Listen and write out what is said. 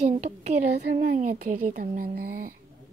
토끼를 설명해 드리자면은.